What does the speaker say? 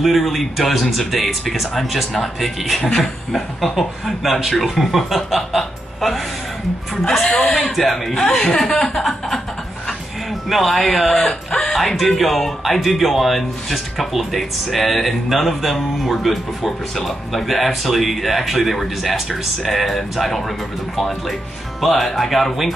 Literally dozens of dates because I'm just not picky. No, not true. This girl winked at me. No, I did go on just a couple of dates, and none of them were good before Priscilla. Like, actually they were disasters, and I don't remember them fondly. But I got a wink.